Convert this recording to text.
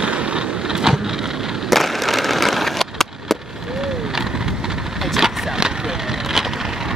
Hey, check this out real quick.